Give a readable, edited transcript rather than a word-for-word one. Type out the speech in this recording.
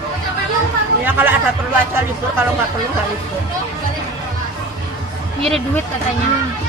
Ya kalau ada perlu aja libur, kalau nggak perlu nggak libur. Ngirit duit katanya.